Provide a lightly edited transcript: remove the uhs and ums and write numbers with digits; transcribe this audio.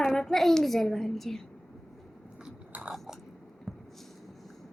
Parmakla en güzeli bence.